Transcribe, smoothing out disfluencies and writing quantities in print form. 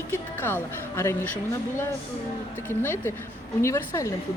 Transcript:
Ткала. А раніше вона була таким, знаєте, універсальним.